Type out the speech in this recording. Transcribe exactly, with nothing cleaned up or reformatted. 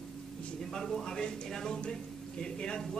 Y sin embargo, Abel era el hombre que era dual.